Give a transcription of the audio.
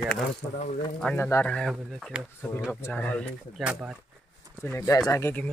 आनंद आ रहा है। अभी देखिए सभी लोग जा रहे हैं, क्या बात। चलिए गाइस आगे की।